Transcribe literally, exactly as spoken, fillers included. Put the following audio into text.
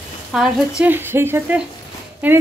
আর হচ্ছে সেই সাথে এনে।